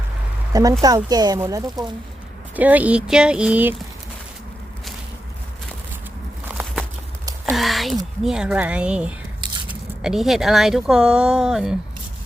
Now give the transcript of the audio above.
แต่มันเก่าแก่หมดแล้วทุกคน เจออีกเจออีก อะไรนี่อะไร อันนี้เห็ดอะไรทุกคน